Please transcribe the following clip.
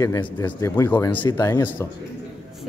Desde muy jovencita en esto.